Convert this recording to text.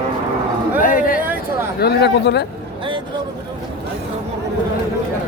এটা কত রে?